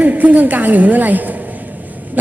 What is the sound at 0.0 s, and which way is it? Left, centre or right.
A woman's voice, right.